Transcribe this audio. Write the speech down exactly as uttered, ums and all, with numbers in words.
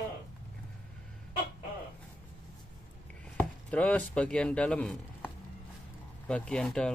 Terus bagian dalam, bagian dalam.